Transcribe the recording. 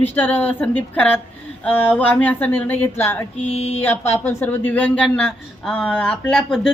Mister Sandeep Kharat व आम्ही असा निर्णय घेतला की आपण सर्व दिव्यांगांना आपल्या पद्धती.